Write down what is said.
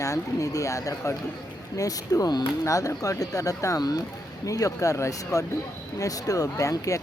నీది Aadhaar card, next Aadhaar card తర్వాత మీ యొక్క rice card, next bank.